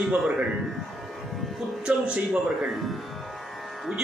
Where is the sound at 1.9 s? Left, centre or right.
Right.